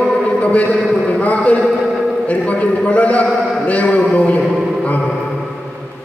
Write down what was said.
Ketin kapaiada sapwellime mahsen en ketin kolala nan ehuehu mohngiong. Amen.